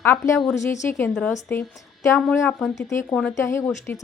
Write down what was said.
आपल्या ऊर्जेचे केंद्र असते. त्यामुळे आपण तिथे कोणत्याही गोष्टीचा.